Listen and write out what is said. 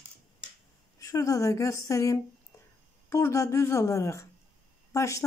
Şurada da göstereyim. Burada düz olarak başla.